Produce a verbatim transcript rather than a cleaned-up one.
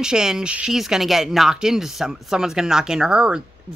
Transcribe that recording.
She's gonna get knocked into some, someone's gonna knock into her.